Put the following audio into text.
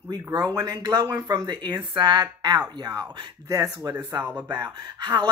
We growing and glowing from the inside out, y'all. That's what it's all about. Holla.